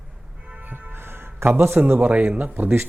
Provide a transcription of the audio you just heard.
കബസ് എന്ന് പറയുന്ന.